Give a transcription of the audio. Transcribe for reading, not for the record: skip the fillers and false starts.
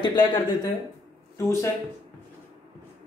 Multiply कर देते हैं 2 से।